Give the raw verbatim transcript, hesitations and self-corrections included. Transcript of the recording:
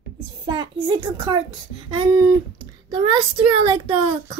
He's fat. He's like a cart. And the rest three are like the.